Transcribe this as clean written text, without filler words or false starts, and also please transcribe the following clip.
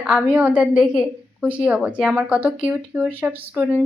আমিও ওদের দেখে খুশি হব যে আমার কত কিউট কিউট সব স্টুডেন্ট।